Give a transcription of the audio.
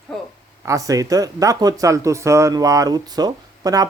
हो. असं आहे तर दाखवत चालतो सण वार उत्सव पण.